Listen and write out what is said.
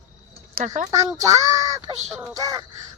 তারপর? পাঞ্জাব সিন্ধু।